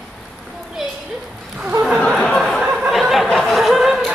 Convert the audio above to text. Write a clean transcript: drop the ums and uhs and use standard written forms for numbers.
우리 애기를?